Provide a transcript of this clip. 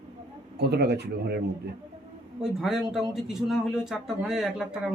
কত টাকা ছিল ভাঁড়ের মধ্যে? ওই ভাঁড়ে মোটামুটি কিছু না হলেও চারটা ভাঁড়ে 1 লাখ টাকা।